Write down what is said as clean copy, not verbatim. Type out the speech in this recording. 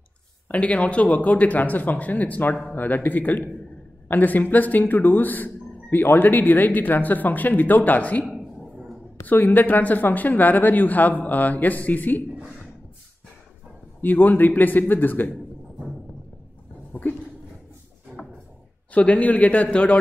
And you can also work out the transfer function. It's not that difficult. And the simplest thing to do is we already derived the transfer function without RC. So in the transfer function, wherever you have SCC, you go and replace it with this guy. Okay. So then you will get a third order.